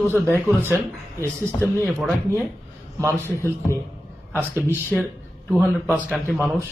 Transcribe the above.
বছর ব্যয় করেছেন এই সিস্টেম নিয়ে, প্রোডাক্ট নিয়ে, মানুষের হেলথ নিয়ে। আজকে বিশ্বের 200+ কান্ট্রি মানুষ।